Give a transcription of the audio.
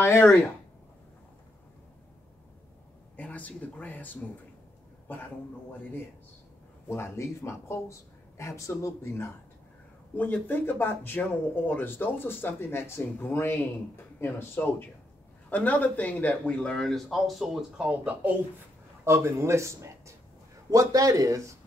Area. And I see the grass moving, but I don't know what it is. Will I leave my post? Absolutely not. When you think about general orders, those are something that's ingrained in a soldier. Another thing that we learn is also what's called the oath of enlistment. What that is,